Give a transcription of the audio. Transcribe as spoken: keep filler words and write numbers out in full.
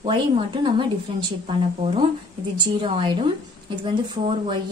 Y மட்டும் நம்ம differentiate பண்ண போகிறோம். இது ஜீரோ ஆகிடும். இது வந்து ஃபோர் ஒய்.